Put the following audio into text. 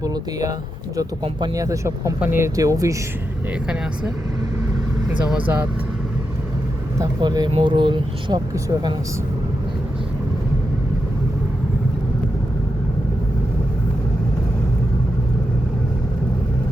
বলদিয়া যত কোম্পানি আছে সব কোম্পানির যে অফিস এখানে আছে, জাওয়াজাত, তারপরে মোরল, সব কিছু এখানে আছে।